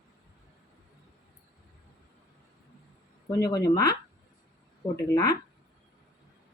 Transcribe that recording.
கொஞ்சம் கொஞ்சமாக போட்டுக்கலாம்.